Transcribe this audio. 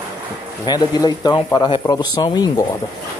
Venda de leitão para reprodução e engorda.